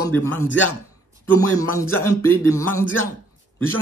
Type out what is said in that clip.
Des mendiants. Tout le monde est mendiant, un pays de mendiants. Les gens